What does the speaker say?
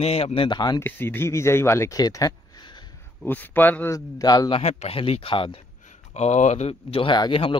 अपने धान के सीधी बिजाई वाले खेत हैं उस पर डालना है पहली खाद। और जो है आगे हम लोग।